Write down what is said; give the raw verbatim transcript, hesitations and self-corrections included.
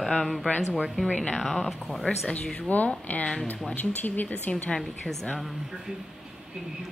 Um, Brian's working right now, of course, as usual, and mm-hmm. watching T V at the same time because um.